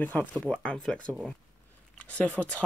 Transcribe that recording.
Comfortable and flexible. So for